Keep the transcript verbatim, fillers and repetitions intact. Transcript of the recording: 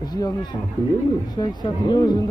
Is hij anders? Kijk, staat de jongens in.